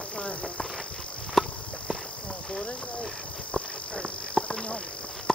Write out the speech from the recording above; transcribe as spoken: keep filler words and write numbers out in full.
はい。もうどれぐらい、はい、あとにほんです。